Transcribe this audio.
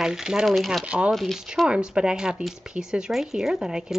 I not only have all of these charms, but I have these pieces right here that I can